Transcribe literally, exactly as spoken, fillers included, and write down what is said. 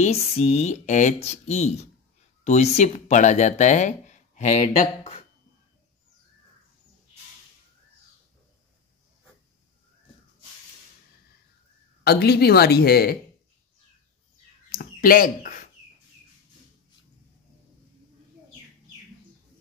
C H E, तो इसे पढ़ा जाता है हेडक। अगली बीमारी है प्लेग।